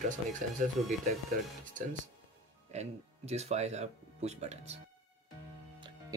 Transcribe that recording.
Ultrasonic sensors to detect the distance, and these five are push buttons.